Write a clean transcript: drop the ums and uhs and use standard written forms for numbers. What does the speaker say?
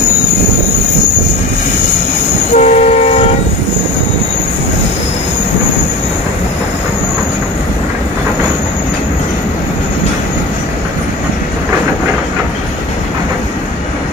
(no speech)